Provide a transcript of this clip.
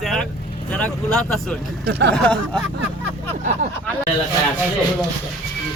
যারা কুলাত আছেন এলাকায় আসলে।